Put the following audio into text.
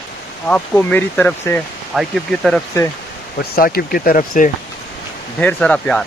आपको मेरी तरफ से, आकिब की तरफ से और साकिब की तरफ से ढेर सारा प्यार।